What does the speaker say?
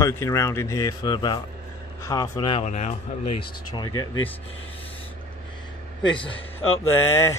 Poking around in here for about half an hour now, at least, trying to get this up there.